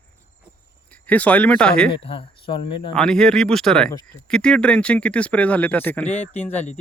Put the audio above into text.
हे सॉइलमेट आहे. हा, सॉलमेट. आणि हे रिबुस्टर आहे. किती ड्रेंचिंग, किती स्प्रे झाले त्या ठिकाणी? स्प्रे तीन झाली.